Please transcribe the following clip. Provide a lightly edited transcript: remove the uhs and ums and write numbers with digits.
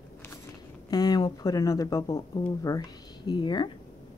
And we'll put another bubble over here.